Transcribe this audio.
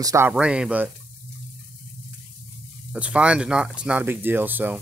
Stop rain, but that's fine. It's not a big deal. So.